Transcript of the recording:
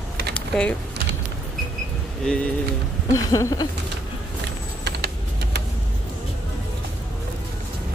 Babe. Yeah.